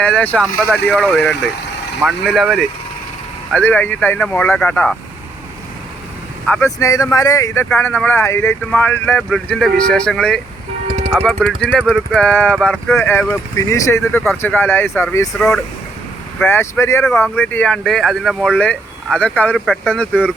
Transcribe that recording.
ഏകദേശം 50 അടിയോളം ഉയരുണ്ട് മണ്ണ് ലെവല്. അത് കഴിഞ്ഞിട്ട് അതിന്റെ മുകളിലേക്കാട്ടോ. അപ്പോൾ സ്നേഹിതന്മാരെ, ഇതൊക്കെയാണ് നമ്മളെ ഹൈലൈറ്റ് മാളിന്റെ ബ്രിഡ്ജിന്റെ വിശേഷങ്ങൾ. അപ്പോൾ ബ്രിഡ്ജിന്റെ വർക്ക് ഫിനിഷ് ചെയ്തിട്ട് കുറച്ച് കാലമായി. Service road crash barrier concrete ചെയ്യാണ്ട് അതിന്റെ മുകളിൽ, അതൊക്കെ അവർ പെട്ടെന്ന് തീർക്കും.